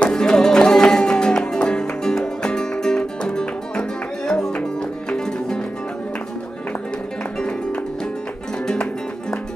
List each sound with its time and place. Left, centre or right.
0.0 s music: centre
7.3 s music: centre